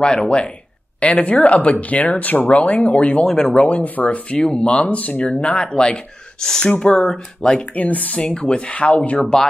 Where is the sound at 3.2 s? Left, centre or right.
Centre.